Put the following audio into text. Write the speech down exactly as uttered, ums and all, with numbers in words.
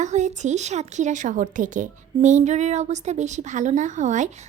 হয়েছি সাতক্ষীরা শহর থেকে। মেইন রোডের অবস্থা বেশি ভালো না হওয়ায়।